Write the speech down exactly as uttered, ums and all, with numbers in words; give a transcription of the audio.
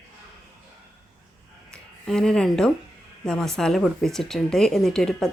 അങ്ങനെ രണ്ടും ഇതാ മസാല പിടിപ്പിച്ചിട്ടുണ്ട്. എന്നിട്ടൊരു.